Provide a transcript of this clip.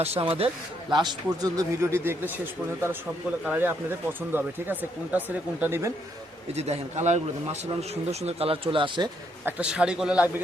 আসছে আমাদের। লাস্ট পর্যন্ত ভিডিওটি দেখলে শেষ পর্যন্ত তারা সবগুলো কালারই আপনাদের পছন্দ হবে, ঠিক আছে? কোনটা ছেড়ে কোনটা নেবেন। এই যে দেখেন কালারগুলো, মাশাআল্লাহ অনেক সুন্দর সুন্দর কালার চলে আসে। একটা শাড়ি করলে লাগবে।